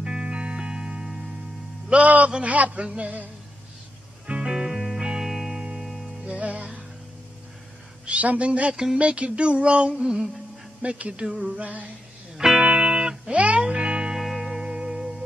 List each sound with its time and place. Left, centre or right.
0.0 s music: right
1.9 s a man's voice: right
2.3 s a sound: right
4.3 s music: centre
5.9 s music: centre
6.2 s music: right
8.0 s a sound: right
10.8 s a sound: right
12.5 s music: centre
14.1 s music: centre